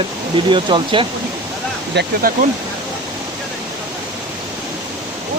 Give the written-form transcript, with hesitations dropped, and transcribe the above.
Video চলছে, দেখতে থাকুন।